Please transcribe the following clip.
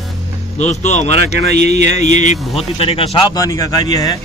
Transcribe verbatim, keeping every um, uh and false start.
दोस्तों हमारा कहना यही है, ये एक बहुत ही तरह का सावधानी का कार्य है।